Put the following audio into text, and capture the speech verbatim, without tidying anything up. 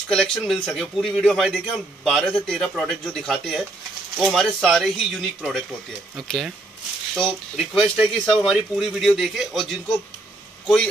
Collection मिल सके। पूरी video हमारी देखें, हम बारह से तेरह प्रोडक्ट जो दिखाते हैं वो हमारे सारे ही यूनिक प्रोडक्ट होते हैं। ओके। तो रिक्वेस्ट है कि सब हमारी पूरी वीडियो देखें और जिनको कोई।